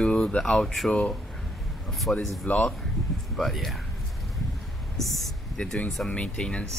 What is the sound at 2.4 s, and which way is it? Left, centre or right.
Speech, left.